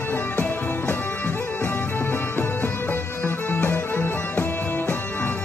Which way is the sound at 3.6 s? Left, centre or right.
Left.